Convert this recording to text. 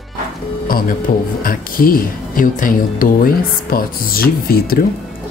Ó, meu povo, aqui eu tenho dois potes de vidro.